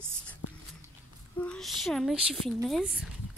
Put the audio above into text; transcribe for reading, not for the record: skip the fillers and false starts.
Așa, merg și filmez.